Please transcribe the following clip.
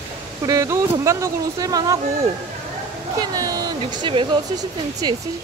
그래도 전반적으로 쓸만하고 키는 60에서 70cm,